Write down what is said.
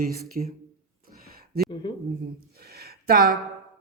Диски. Угу. Мгм. Так.